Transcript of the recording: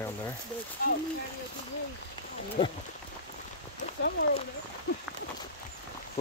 Down there. It's somewhere over there.